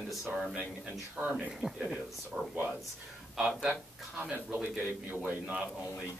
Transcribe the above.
Disarming and charming it is, or was. That comment really gave me away not only